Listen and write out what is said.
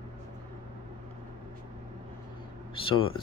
So